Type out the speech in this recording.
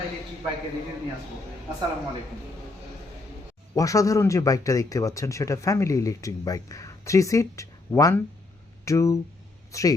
Electric বাইকের review নিয়ে আসবো। আসসালামু আলাইকুম। অসাধারণ যে বাইকটা দেখতে পাচ্ছেন সেটা family electric bike, 3 seat, 1 2 3।